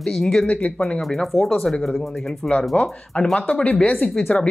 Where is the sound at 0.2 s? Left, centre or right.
Centre.